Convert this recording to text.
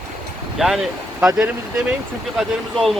Yani kaderimiz demeyeyim çünkü kaderimiz olmadı.